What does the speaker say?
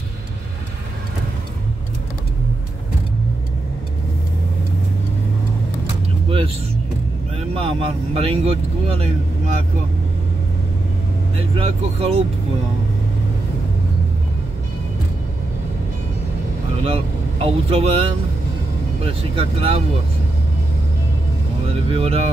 Vůbec nemá maringotku, ale má jako, jako chaloupku, no. A dal auto ven, bude sekat trávu asi. No, ale kdyby ho dal